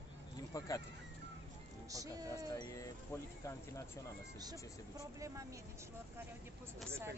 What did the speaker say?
Din păcate. Din păcate, asta e politica antinațională, se duce, se duce. Problema medicilor care au depus dosare.